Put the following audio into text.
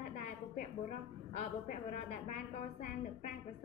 ដែលបុព្វបុរសដែលបានកសាងនៅប្រាង្គប្រា